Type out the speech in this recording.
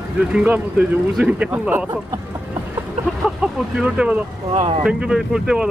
이제 중간부터 이제 웃음이 계속 나와서 한번 뒤돌 때마다 뱅글뱅글 돌 때마다.